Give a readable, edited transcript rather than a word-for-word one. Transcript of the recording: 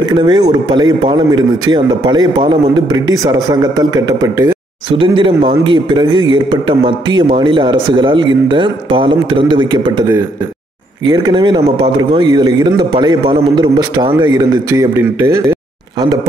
ஏற்கனவே ஒரு பழைய பாலம் இருந்துச்சு. அந்த பழைய பாலம் வந்து பிரிட்டிஷ் அரசாங்கத்தால் கட்டப்பட்டு சுதந்திரம் வாங்கிய பிறகு ஏற்பட்ட மத்திய மாநில அரசுகளால் இந்த பாலம் திறந்து வைக்கப்பட்டது. ஏற்கனவே நம்ம பார்த்துருக்கோம், இதில் இருந்த பழைய பாலம் வந்து ரொம்ப ஸ்ட்ராங்காக இருந்துச்சு அப்படின்ட்டு. அந்த